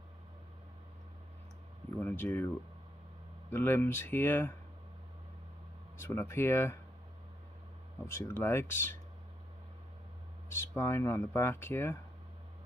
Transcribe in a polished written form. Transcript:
You want to do the limbs here, this one up here, obviously the legs, spine round the back here.